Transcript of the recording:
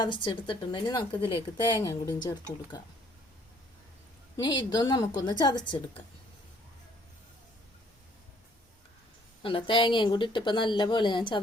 ചതച്ചെടുത്തിട്ടുണ്ടെങ്കിൽ നമുക്കിതിലേക്ക് തേങ്ങയും കൂടിയും ചേർത്ത് കൊടുക്കാം. ഇനി ഇതും നമുക്കൊന്ന് ചതച്ചെടുക്കാം. കണ്ടോ, തേങ്ങയും കൂടി ഇട്ടിപ്പോൾ നല്ലപോലെ ഞാൻ.